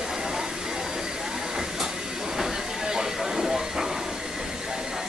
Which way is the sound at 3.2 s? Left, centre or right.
Centre.